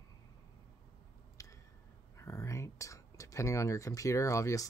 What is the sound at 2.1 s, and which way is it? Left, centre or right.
Speech, left.